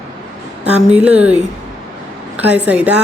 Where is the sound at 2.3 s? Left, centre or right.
Centre.